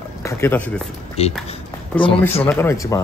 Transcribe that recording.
駆け出しです。え、プロのミスの中の一番。